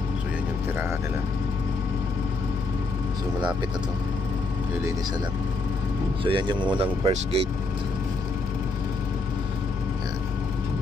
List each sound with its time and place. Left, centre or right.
6.2 s speech: centre